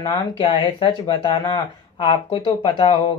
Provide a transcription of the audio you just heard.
नाम क्या है, सच बताना, आपको तो पता होगा।